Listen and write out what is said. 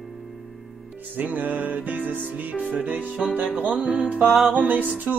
Ich singe dieses Lied für dich und der Grund, warum ich's tue.